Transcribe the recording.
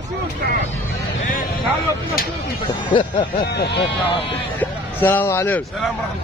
السلام عليكم. السلام ورحمة.